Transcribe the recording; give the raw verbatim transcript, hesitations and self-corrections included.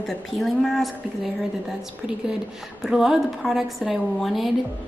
The peeling mask, because I heard that that's pretty good, but a lot of the products that I wanted